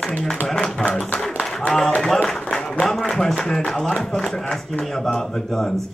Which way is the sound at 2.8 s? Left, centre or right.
Centre.